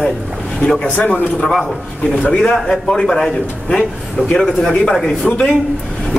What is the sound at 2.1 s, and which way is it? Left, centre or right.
A man's voice, centre.